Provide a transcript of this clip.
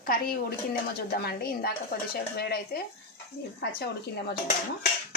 Curry ఉడికిందేమో చూద్దామండి. ఇందాక కొద్దిసేపు వేడైతే పచ్చ ఉడికిందేమో చూద్దాము.